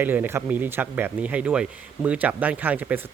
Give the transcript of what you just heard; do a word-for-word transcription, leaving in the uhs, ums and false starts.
เลยนะครับ มีลิ้นชักแบบนี้ให้ด้วย มือจับด้านข้างจะเป็น